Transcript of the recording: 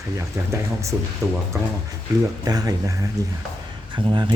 ใครอยากจะได้ห้องส่วนตัวก็เลือกได้นะฮะนี่ฮะข้างล่างให้